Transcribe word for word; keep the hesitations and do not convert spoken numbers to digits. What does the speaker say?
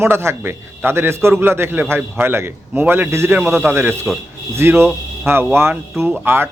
মোটা থাকবে। তাদের স্কোরগুলো দেখলে ভাই ভয় লাগে, মোবাইলের ডিজিটের মতো তাদের স্কোর জিরো, হ্যাঁ, ওয়ান টু আট।